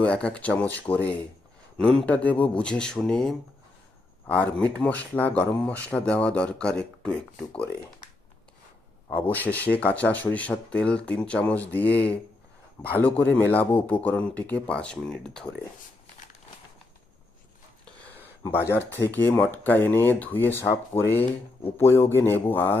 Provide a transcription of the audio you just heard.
এক এক চামচ করে। নুনটা দেব বুঝে শুনে, আর মিট মশলা, গরম মশলা দেওয়া দরকার একটু একটু করে। অবশেষে কাঁচা সরিষার তেল 3 চামচ দিয়ে ভালো করে মেলাবো উপকরণটিকে 5 মিনিট ধরে। বাজার থেকে মটকা এনে ধুয়ে সাফ করে উপয়োগে নেব।